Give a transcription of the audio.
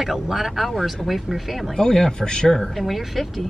Like a lot of hours away from your family. Oh yeah, for sure. And when you're 50.